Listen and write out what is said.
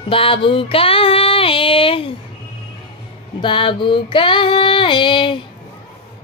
बाबू कहाँ है, बाबू कहाँ है?